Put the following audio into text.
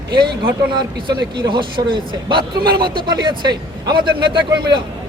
এই ঘটনার পিছনে কি রহস্য রয়েছে? বাথরুমের মধ্যে পালিয়েছে আমাদের নেতাকর্মীরা।